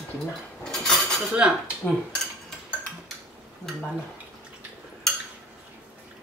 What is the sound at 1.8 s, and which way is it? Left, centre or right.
Speech, left.